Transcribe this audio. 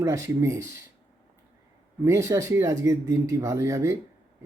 রাশি মেষ। মেষ রাশির আজকের দিনটি ভালো যাবে।